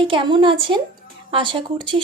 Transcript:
কেমন আছেন? আশা করছি।